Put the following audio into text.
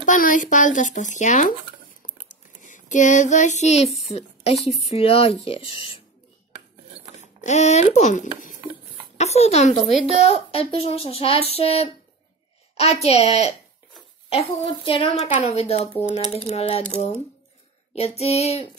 Πάνω έχει πάλι τα σπαθιά. Και εδώ έχει φλόγες. Λοιπόν, αυτό ήταν το βίντεο. Ελπίζω να σας άρεσε. Α, και έχω καιρό να κάνω βίντεο που να δείχνω Lego. Γιατί